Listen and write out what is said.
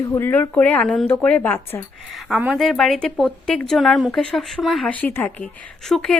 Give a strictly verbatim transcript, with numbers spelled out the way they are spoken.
হুল্লোড় করে আনন্দ করে বাঁচা। আমাদের বাড়িতে প্রত্যেকজনার মুখে সবসময় হাসি থাকে, সুখে।